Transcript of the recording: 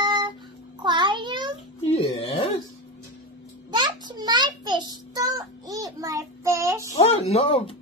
Aquarium? Yes. That's my fish. Don't eat my fish. Oh, no.